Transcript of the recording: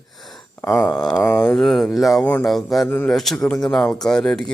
ഒരു ലാഭം ഉണ്ടാകും. കാരണം ലക്ഷക്കണക്കിന് ആൾക്കാരായിരിക്കും.